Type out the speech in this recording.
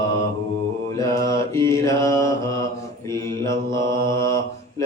ലാ ഇലാഹ ഇല്ലല്ലാഹ്.